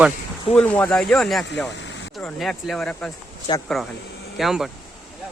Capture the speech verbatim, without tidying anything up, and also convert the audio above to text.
પણ ફૂલ મોજ આવી ગયો. નેક્સ્ટ લેવલ મિત્રો, next level apple check કરો ખાલી, કેમ પણ.